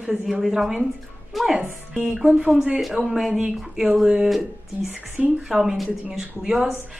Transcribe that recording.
Fazia literalmente um S. E quando fomos a um médico, ele disse que sim, que realmente eu tinha escoliose.